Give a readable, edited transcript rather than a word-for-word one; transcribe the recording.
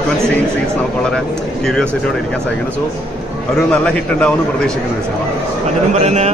Scenes നമുക്ക് വളരെ ക്യൂരിയോസിറ്റിയോടെ ഇരിക്കാൻ സാധിക്കുന്നു. സോ അവരൊരു നല്ല ഹിറ്റ് ഉണ്ടാവുമെന്ന് പ്രതീക്ഷിക്കുന്നു ഈ സിനിമ. പലരും പറയുന്ന.